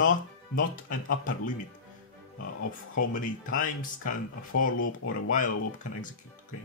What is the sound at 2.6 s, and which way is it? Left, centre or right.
Speech, left.